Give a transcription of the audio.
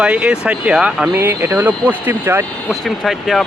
এই সাইডটা আমি, এটা হলো পশ্চিম সাইড, পশ্চিম সাইডটা।